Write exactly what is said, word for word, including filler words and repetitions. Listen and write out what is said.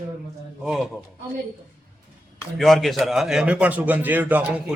ઓહો, પ્યોર કેસર. આ એની પણ સુગંધ, જે ઢાંકણું.